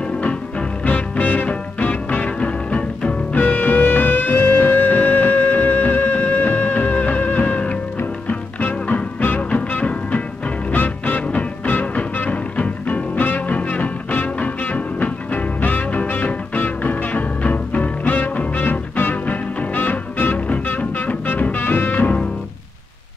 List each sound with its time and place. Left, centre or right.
0.2 s music: left
0.8 s music: left
1.5 s music: left
3.3 s music: left
6.4 s music: left
19.2 s music: left
20.3 s music: left
20.6 s music: left